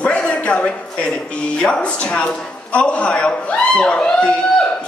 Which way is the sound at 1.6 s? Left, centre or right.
Centre.